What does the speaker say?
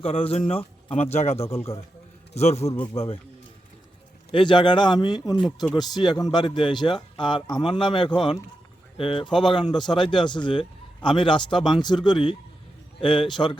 করার জন্য আমার জায়গা দখল করে জোরপূর্বকভাবে। এই জায়গাটা আমি উন্মুক্ত করছি এখন বাড়িতে এসে। আর আমার নামে এখন প্রপাগান্ডা ছড়াইতে আছে যে আমি রাস্তা ভাঙচুর করি সরকার।